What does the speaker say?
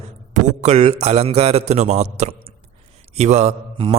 പൂക്കൾ അലങ്കാരത്തിനു മാത്രം. ഇവ.